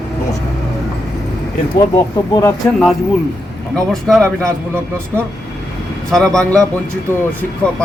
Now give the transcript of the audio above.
নমস্কার। এরপর বক্তব্য রাখছেন নাজমুল। নমস্কার, আমি নাজমুল হক লস্কর, সারা বাংলা বঞ্চিত শিক্ষক।